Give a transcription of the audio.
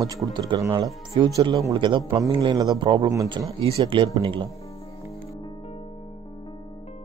வச்சு கொடுத்துருக்கறனால ஃப்யூச்சரில் உங்களுக்கு எதாவது ப்ளம்பிங் லைனில் ஏதாவது ப்ராப்ளம் வந்துச்சுன்னா ஈஸியாக கிளியர் பண்ணிக்கலாம்.